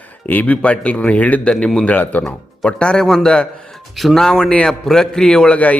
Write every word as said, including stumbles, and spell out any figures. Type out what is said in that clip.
A B ಪಾಟೀಲ್ರನ್ನ ಹೇಳಿದ್ದ ನಿಮ್ಮ ಮುಂದೆ ಹೇಳತ್ತೇವೆ ನಾವು. ಒಟ್ಟಾರೆ ಒಂದು ಚುನಾವಣೆಯ ಪ್ರಕ್ರಿಯೆ ಒಳಗೆ.